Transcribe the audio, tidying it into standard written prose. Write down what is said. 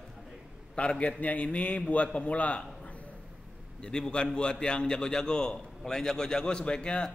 Targetnya ini buat pemula. Jadi bukan buat yang jago-jago. Kalau yang jago-jago sebaiknya